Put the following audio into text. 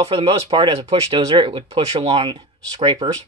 For the most part, as a push dozer, it would push along scrapers.